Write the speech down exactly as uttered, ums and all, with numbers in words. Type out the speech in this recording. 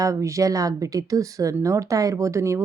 Whistle ಆಗಿಬಿಟ್ಟಿತ್ತು. So ನೋಡ್ತಾ ಇರ್ಬೋದು ನೀವು.